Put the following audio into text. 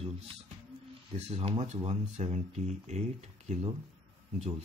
Joules. This is how much? 178 kilojoules.